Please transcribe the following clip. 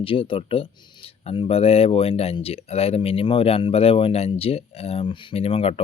തൊട്ട് 50.5, അതായത് മിനിമം ഒരു 50.5 മിനിമം കട്ട്.